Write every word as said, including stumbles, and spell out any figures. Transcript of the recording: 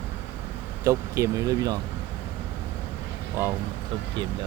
จบเกมไปเลยพี่น้อง ว้าวจบเกมแล้ว